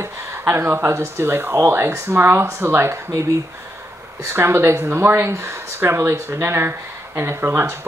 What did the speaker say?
I don't know if I'll just do like all eggs tomorrow. So like maybe scrambled eggs in the morning, scrambled eggs for dinner, and then for lunch.